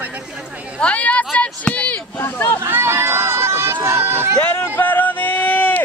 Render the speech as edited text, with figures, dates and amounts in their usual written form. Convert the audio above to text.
Hajrá, Szepsi! Gyerünk, Veroni!